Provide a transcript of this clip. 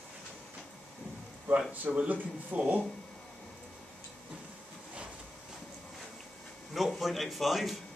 Right, so we're looking for 0.85.